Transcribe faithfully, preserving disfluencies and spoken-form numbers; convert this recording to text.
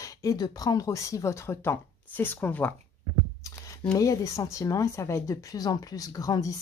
Et de prendre aussi votre temps. C'est ce qu'on voit. Mais il y a des sentiments et ça va être de plus en plus grandissant.